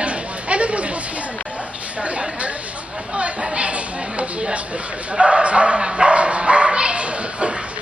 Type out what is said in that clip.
And it was.